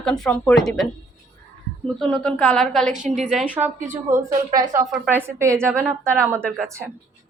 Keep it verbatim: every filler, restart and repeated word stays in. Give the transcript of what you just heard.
Confirm করে দিবেন। নতুন নতুন colour collection, design সব কিছু wholesale price, offer প্রাইসে পেয়ে যাবেন আপনারা আমাদের কাছে।